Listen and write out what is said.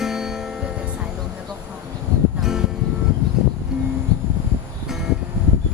เหลือแต่สายลมแล้วก็ความหนาวเย็น